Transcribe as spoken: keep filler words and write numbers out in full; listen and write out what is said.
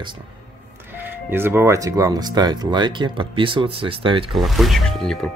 Не забывайте, главное, ставить лайки, подписываться и ставить колокольчик, чтобы не пропустить.